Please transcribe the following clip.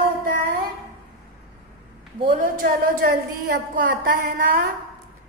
होता है? बोलो, चलो जल्दी, आपको आता है ना?